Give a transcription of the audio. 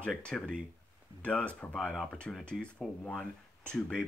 Objectivity does provide opportunities for one to be.